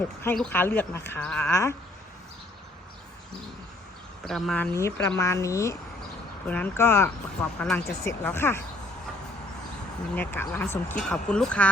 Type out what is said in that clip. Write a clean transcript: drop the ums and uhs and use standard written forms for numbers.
6 ให้ลูกค้าเลือกนะคะ ประมาณนี้ประมาณนี้ ตัวนั้นก็ประกอบกำลังจะเสร็จแล้วค่ะ บรรยากาศร้านสมคิดขอบคุณลูกค้า